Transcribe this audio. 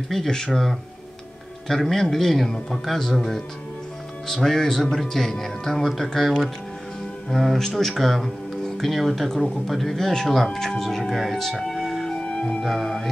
Видишь, Термен Ленину показывает свое изобретение. Там вот такая вот штучка, к ней вот так руку подвигаешь, и лампочка зажигается. Да.